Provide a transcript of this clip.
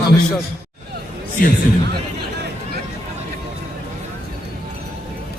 CR7।